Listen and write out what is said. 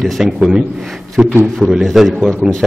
Des cinq communes, surtout pour les ASUFOR que nous.